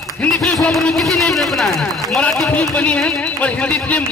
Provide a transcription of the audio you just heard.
Hindi film Solapur में किसी ने नहीं बनाया है। मराठी फिल्म बनी है और हिंदी फिल्म।